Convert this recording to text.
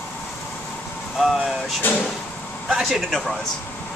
Sure. Actually, no fries.